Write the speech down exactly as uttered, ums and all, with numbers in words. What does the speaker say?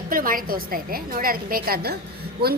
ಚಕ್ಕುಲಿ ಮಾಡಿ ತೋರಿಸ್ತಾ ಇದ್ದೆ ನೋಡಿ. ಅದಕ್ಕೆ ಬೇಕಾದ್ದು ಒಂದು.